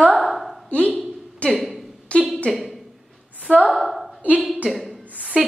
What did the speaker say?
I, T, kit. S, it, sit.